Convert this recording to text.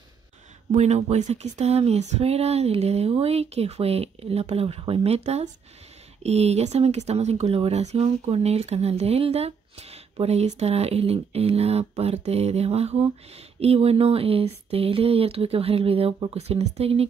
Bueno, pues aquí está mi esfera del día de hoy, que fue, la palabra fue metas. Y ya saben que estamos en colaboración con el canal de Elda. Por ahí estará el link en la parte de abajo. Y bueno, el día de ayer tuve que bajar el video por cuestiones técnicas.